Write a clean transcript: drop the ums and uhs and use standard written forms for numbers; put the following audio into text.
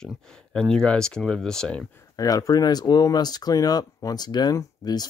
And you guys can live the same. I got a pretty nice oil mess to clean up. Once again, these